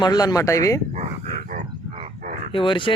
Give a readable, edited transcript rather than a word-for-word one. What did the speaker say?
మడులు అనమాట ఇవి. ఈ వరి.